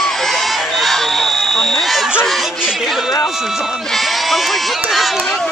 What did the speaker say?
On this, David Rouser's on there. I was like, what the heck is that?